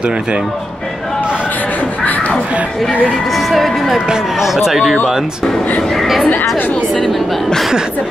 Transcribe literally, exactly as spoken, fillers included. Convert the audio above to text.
Doing anything. Ready, ready? This is how I do my buns. That's how you do your buns? It's an actual cinnamon bun. It's a